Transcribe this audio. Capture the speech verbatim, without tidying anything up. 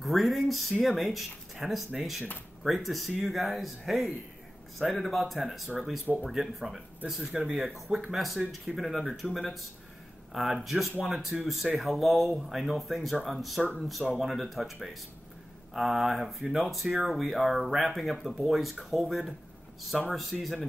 Greetings, C M H Tennis Nation. Great to see you guys. Hey, excited about tennis, or at least what we're getting from it. This is gonna be a quick message, keeping it under two minutes. Uh, just wanted to say hello. I know things are uncertain, so I wanted to touch base. Uh, I have a few notes here. We are wrapping up the boys' COVID summer season in